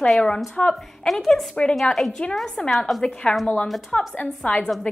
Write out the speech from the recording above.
Layer on top, and again spreading out a generous amount of the caramel on the tops and sides of the